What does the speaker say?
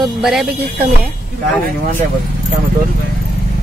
बऱ्यापैकी कमी आहे. काय नाही, निवांत आहे बघ. काय म्हणतो?